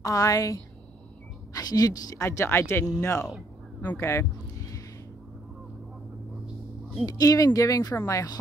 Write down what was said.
I didn't know. Okay. Even giving from my